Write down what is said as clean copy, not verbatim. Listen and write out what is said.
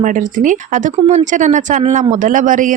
ಮಾಡಿರ್ತೀನಿ. ಅದಕ್ಕೂ ಮುಂಚೆ ನನ್ನ ಚಾನಲ್ನ ಮೊದಲ ಬಾರಿಗೆ.